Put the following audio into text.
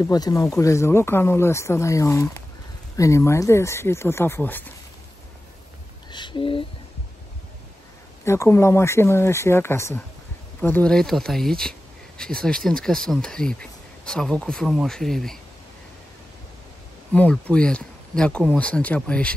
Poate nu au cules deloc anul ăsta, dar eu am venit mai des și tot a fost. Și de acum la mașină și acasă. Pădurea e tot aici și să știți că sunt hribi. S-au făcut frumos hribii. Mult puiet. De acum o să înceapă a ieși.